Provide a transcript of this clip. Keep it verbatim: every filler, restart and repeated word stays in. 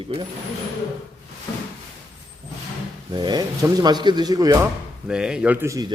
고요. 네, 점심 맛있게 드시고요. 네, 열두 시 이제.